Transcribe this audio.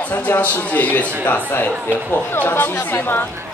参加世界乐器大赛，连获佳绩及好评。